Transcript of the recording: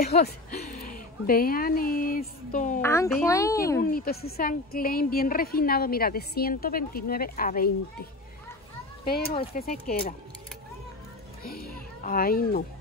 Vean esto. Vean qué bonito. Ese es Anne Klein, bien refinado. Mira, de 129 a 20. Pero este se queda. Ay, no.